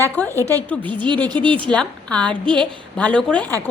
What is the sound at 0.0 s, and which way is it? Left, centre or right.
Speech, centre.